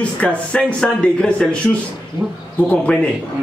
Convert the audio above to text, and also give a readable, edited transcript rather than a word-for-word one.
Jusqu'à 500 degrés Celsius, vous comprenez?